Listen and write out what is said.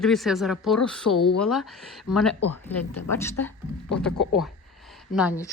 Дивіться, я зараз порозсовувала. У мене, о, гляньте, бачите? Отако, о, на ніч.